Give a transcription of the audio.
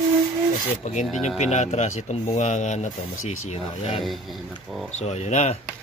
Kasi pag hindi nyo pinatras itong bunganga na to, masisira yan. Okay, ayan na po. So, ayun na.